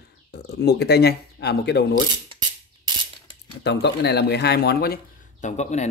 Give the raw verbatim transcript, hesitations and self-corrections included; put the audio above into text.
Một cái tay nhanh, à một cái đầu nối. Tổng cộng cái này là mười hai món quá nhé. Tổng cộng cái này.